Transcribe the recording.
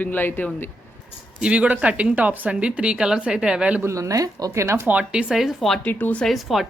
అయితే ఉంది. ఇవి కూడా కటింగ్ టాప్స్ అండి. 3 కలర్స్ అయితే అవైలబుల్ ఉన్నాయి, ఓకేనా? 40 size, 42 size, 40.